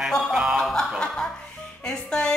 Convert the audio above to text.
Esta